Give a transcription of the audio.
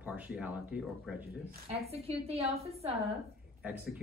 Partiality or prejudice. Execute the office of. Execute.